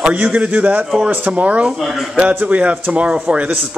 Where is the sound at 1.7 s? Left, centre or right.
Centre.